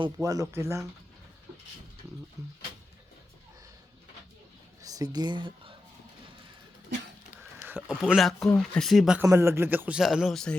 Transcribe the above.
Upuan, okay lang. Sige. Upo na ako kasi baka malaglag ako sa ano, sa.